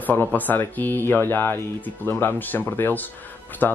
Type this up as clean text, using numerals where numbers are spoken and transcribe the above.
Forma passar aqui e olhar e tipo lembrar-nos sempre deles. Portanto,